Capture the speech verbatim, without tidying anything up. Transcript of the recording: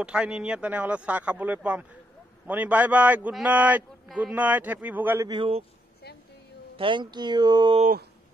উঠাই নিনিয়ে, তেনেহ'লে চাহ খাবলৈ পাম। মণি, bye bye, good night, good night, happy Bhogali Bihu. Thank you.